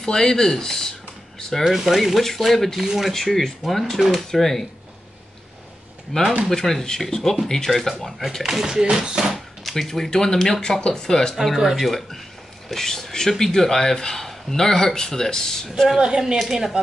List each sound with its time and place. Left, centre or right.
0.0 s speech: centre
1.6 s speech: centre
2.0 s speech: centre
2.8 s speech: centre
3.1 s speech: centre
6.1 s speech: centre
8.5 s speech: centre
9.6 s speech: centre
11.5 s speech: centre
11.8 s speech: centre
16.0 s a woman's voice: right
16.3 s speech: centre